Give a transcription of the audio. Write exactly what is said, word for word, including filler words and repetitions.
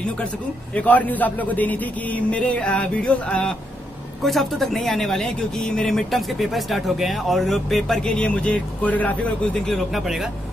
कर सकूं। एक और न्यूज़ आप लोगों को देनी थी कि मेरे वीडियो कुछ हफ्तों तक नहीं आने वाले हैं क्योंकि मेरे मिड टर्म्स के पेपर स्टार्ट हो गए हैं और पेपर के लिए मुझे कोरियोग्राफी को कुछ दिन के लिए रोकना पड़ेगा।